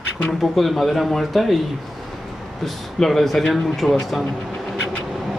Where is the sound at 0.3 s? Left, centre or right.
Centre.